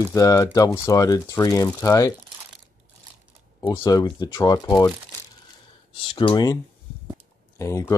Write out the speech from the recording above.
With double-sided 3M tape, also with the tripod screw in, and you've got